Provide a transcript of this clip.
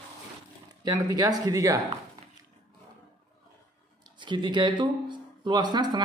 Yang ketiga, segitiga. Segitiga itu luasnya setengah.